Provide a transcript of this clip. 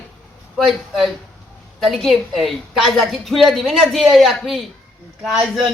ওই তাহলে কি এই কাজা কি থুয়ে দিবে না দিয়ে আপনি? কাজ।